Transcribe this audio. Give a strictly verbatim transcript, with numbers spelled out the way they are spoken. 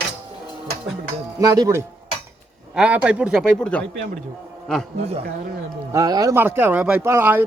എന്നാ അടിപൊളി. ആ ആ, പൈപ്പ് പിടിച്ചോ, പൈപ്പ് പിടിച്ചോ. ഞാൻ പിടിച്ചു. ആ ആ, അത് മറക്കാം പൈപ്പ്. ആ.